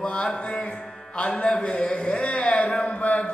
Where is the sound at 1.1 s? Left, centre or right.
Left.